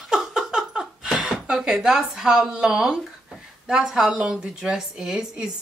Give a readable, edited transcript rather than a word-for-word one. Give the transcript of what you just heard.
Okay, that's how long the dress is. It's